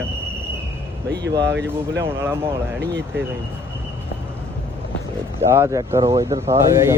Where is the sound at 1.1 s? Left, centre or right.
Right.